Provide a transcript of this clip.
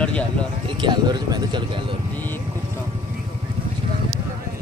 Jalur. Tiga alur cuma itu jalur-jalur. Ikut dong.